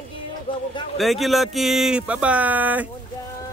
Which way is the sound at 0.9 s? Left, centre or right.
Centre.